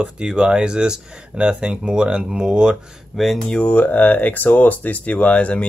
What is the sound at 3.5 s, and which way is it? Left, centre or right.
Speech, left.